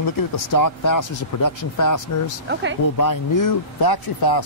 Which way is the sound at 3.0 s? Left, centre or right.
Left.